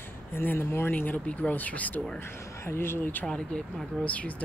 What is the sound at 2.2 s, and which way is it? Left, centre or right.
Speech, left.